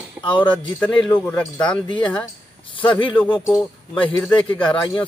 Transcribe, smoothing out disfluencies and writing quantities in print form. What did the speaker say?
और जितने लोग रक्तदान दिए हैं सभी लोगों को मैं हृदय की गहराइयों।